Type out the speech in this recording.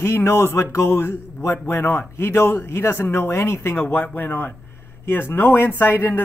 He knows what went on. He doesn't know anything of what went on. He has no insight into